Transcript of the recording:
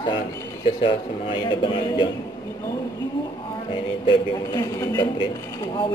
Isa sa mga inabangan dyan. Ay, in-interview mo na si Kathryn.